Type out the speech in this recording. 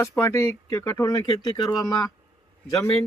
પાટી કે કઠોળની ખેતી કરવામાં જમીન.